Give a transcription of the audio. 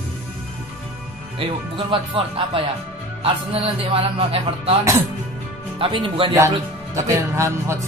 Bukan Watford, apa ya? Arsenal nanti malam lawan Everton. Tapi ini bukan diupload. Tapi Tottenham.